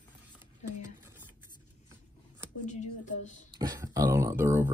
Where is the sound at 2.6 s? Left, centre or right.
Left.